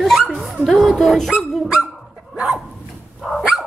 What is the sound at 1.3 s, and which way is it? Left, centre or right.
Dog, centre.